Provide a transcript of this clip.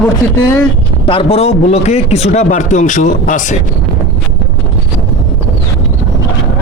পরবর্তীতে তারপরেও ব্লকে কিছুটা বাড়তি অংশ আছে।